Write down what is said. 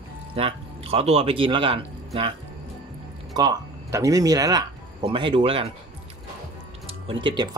นะขอตัวไปกินแล้วกันนะ ก็จากนี้ไม่มีอะไรละผมไม่ให้ดูแล้วกัน วันนี้เจ็บๆ